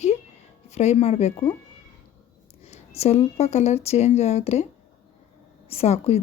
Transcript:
Fry ಮಾಡಬೇಕು. ಸ್ವಲ್ಪ colour change ಆದರೆ ಸಾಕು.